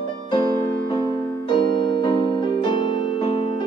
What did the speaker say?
(no speech)